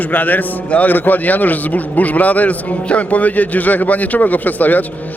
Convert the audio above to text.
Brothers. Tak, dokładnie, Janusz z Bush Brothers. Chciałem powiedzieć, że chyba nie trzeba go przedstawiać.